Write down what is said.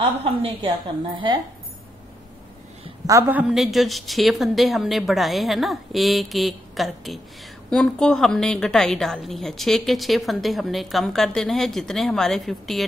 अब हमने क्या करना है, अब हमने जो 6 फंदे हमने बढ़ाए हैं ना एक एक करके, उनको हमने घटाई डालनी है। 6 के 6 फंदे हमने कम कर देने हैं। जितने हमारे 58।